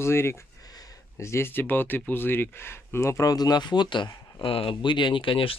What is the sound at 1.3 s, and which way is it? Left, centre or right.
Speech, left.